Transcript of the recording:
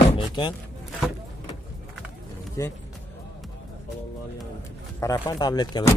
Ekan. Salonlari yangi. Parafan tabletkalar.